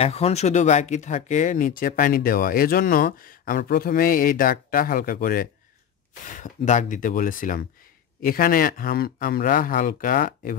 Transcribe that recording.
এখন শুধু বাকি থাকে নিচে পানি দেওয়া। এজন্য আমরা প্রথমে এই দাগটা হালকা করে দাগ দিতে বলেছিলাম। এখানে আমরা হালকা।